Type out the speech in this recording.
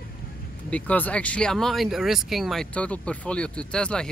Because actually I'm not risking my total portfolio to Tesla here.